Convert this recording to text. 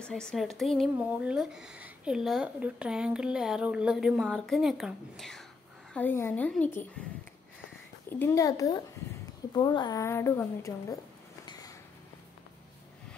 സൈസിലെടുത്ത് ഇനി മുകളിൽ ഉള്ള ഒരു ട്രയാങ്കിളിൽ ആരോ ഉള്ള ഒരു മാർക്ക് ഞെക്കണം. അത് ഞാൻ ഞെക്കി. ഇതിന്റെ അകത്ത് ഇപ്പോൾ ആഡ് വന്നിട്ടുണ്ട്.